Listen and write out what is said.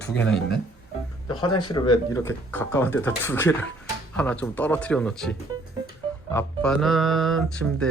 두 개나 있네. 근데 화장실을 왜 이렇게 가까운 데다 두 개를 하나 좀 떨어뜨려 놓지? 아빠는 침대.